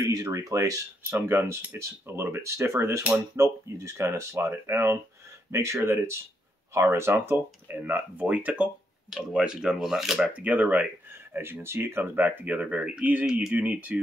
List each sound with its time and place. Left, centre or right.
0.1 s speech: right
1.1 s speech: right; by 10.2 s centre
10.2 s speech: centre
11.3 s speech: right